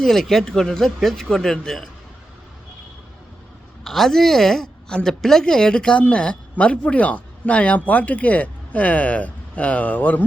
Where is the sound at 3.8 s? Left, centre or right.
Centre.